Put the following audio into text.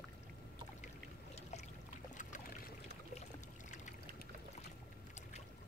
(no speech)